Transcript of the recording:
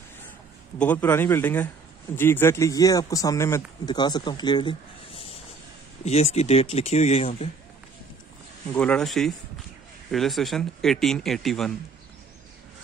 बहुत पुरानी बिल्डिंग है जी। एग्जैक्टली ये आपको सामने मैं दिखा सकता हूँ क्लियरली, ये इसकी डेट लिखी हुई है यहाँ पे, गोलड़ा शरीफ रेलवे स्टेशन 1881।